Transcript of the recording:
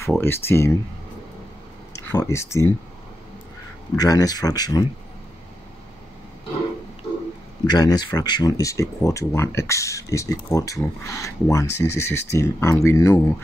For a steam, dryness fraction is equal to 1x is equal to 1, since it's a steam, and we know